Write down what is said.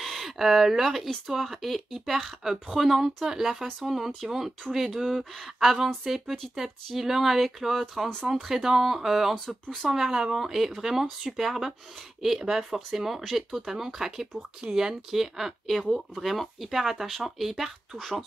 Leur histoire est hyper prenante, la façon dont ils vont tous les deux avancer petit à petit l'un avec l'autre, en s'entraidant, en se poussant vers l'avant est vraiment superbe. Et bah forcément j'ai totalement craqué pour Kylian qui est un héros vraiment hyper attachant et hyper touchant.